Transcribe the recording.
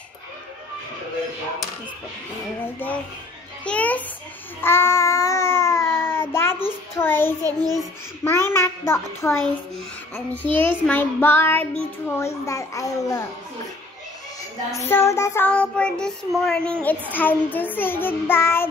Just put it right there. Here's Daddy's toys, and here's my McDo toys, and here's my Barbie toys that I love. So that's all for this morning. It's time to say goodbye.